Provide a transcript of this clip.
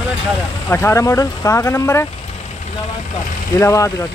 18 model. कहाँ का number है? इलाहाबाद का। इलाहाबाद का।